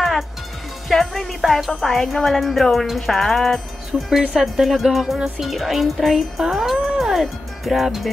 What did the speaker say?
Siyempre, hindi tayo papayag na walang drone shot. Super sad talaga ako nasira yung tripod. Grabe.